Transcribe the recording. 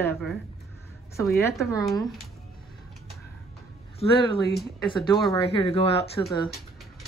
Whatever. So we at the room. Literally, it's a door right here to go out to the